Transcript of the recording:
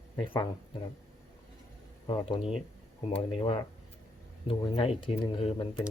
ได้ฟังนะครับ ก็ตัวนี้ผมบอกเลยว่า ดูง่ายๆอีกทีหนึ่งคือมันเป็น